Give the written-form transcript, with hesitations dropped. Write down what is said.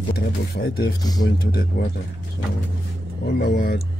Trouble fight, they have to go into that water. So all our